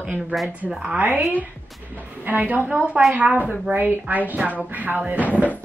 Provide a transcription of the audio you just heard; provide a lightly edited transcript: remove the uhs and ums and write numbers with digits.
In Red to the Eye. And I don't know if I have the right eyeshadow palette.